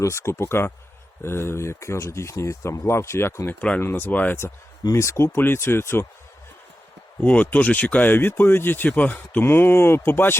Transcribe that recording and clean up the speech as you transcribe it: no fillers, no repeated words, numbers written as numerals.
Поки, як кажуть, їхній там глав, чи як у них правильно називається, міську поліцію цю. От, теж чекає відповіді, типу, тому побачимо.